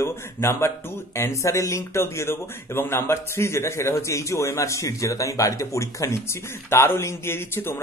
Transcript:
Number 2, অ্যান্সারের লিঙ্কটাও দিয়ে দেবো, এবং নাম্বার 3 যেটা, সেটা হচ্ছে এই যে ওএমআর শিট যেটাতে আমি বাড়িতে পরীক্ষা নিচ্ছি তারও লিঙ্ক দিয়ে দিচ্ছি। তোমরা।